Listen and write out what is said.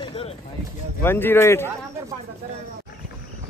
108।